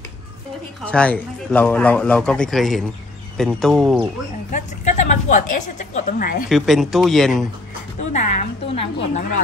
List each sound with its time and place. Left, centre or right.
0.8 s a man's voice: centre
4.5 s a woman's voice: left
6.5 s a man's voice: centre
8.0 s a woman's voice: left